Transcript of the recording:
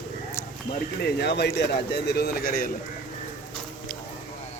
മറിക്കണേ, ഞാൻ വൈകിട്ട് തരാം. അച്ഛൻ തരുമെന്ന് നിനക്കറിയാലോ.